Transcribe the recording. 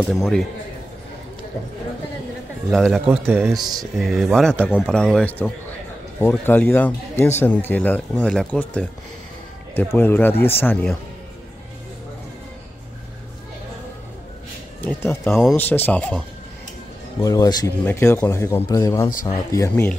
Te morí. La de Lacoste es barata comparado a esto. Por calidad, piensen que una de Lacoste te puede durar 10 años. Esta hasta 11 zafa. Vuelvo a decir, me quedo con las que compré de Vans a 10.000.